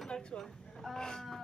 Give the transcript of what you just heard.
Next one.